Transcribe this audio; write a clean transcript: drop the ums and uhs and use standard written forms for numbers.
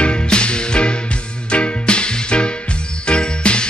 (no speech)